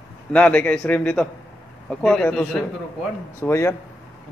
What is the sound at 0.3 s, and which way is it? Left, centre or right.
A man's voice, centre.